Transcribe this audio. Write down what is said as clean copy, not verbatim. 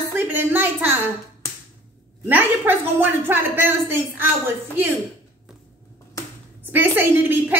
Sleeping at nighttime. Now your person gonna want to try to balance things out with you. Spirit say you need to be patient.